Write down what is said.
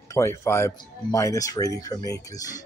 0.5 minus rating for me because